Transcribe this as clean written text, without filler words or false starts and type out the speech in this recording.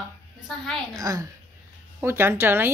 Ua cov ntsaws los.